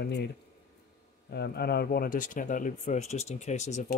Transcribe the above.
I need. And I'd want to disconnect that loop first just in case there's a